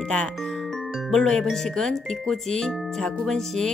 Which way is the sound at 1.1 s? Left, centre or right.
Centre.